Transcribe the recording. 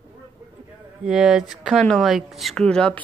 Yeah, it's kind of like screwed up.